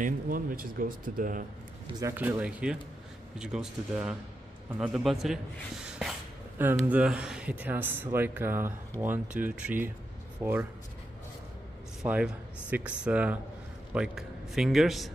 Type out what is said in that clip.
Main one, which is goes to the exactly like here, which goes to the another battery, and it has like 1, 2, 3, 4, 5, 6 like fingers.